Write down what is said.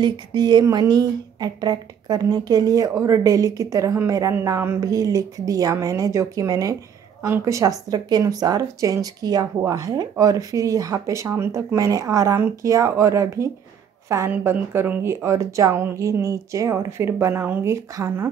लिख दिए money attract करने के लिए, और डेली की तरह मेरा नाम भी लिख दिया मैंने, जो कि मैंने अंकशास्त्र के अनुसार चेंज किया हुआ है। और फिर यहाँ पे शाम तक मैंने आराम किया और अभी फ़ैन बंद करूँगी और जाऊँगी नीचे और फिर बनाऊँगी खाना।